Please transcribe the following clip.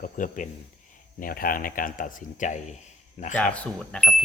ก็เพื่อเป็น แนวทางในการตัดสินใจ นะครับ จากสูตรนะครับ